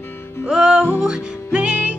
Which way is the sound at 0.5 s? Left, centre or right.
Centre.